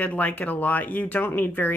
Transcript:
Did like it a lot. You don't need very